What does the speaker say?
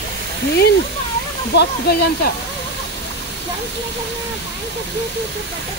हिँड, बस गइजान्छ।